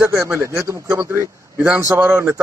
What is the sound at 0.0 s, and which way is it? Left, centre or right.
Speech, right.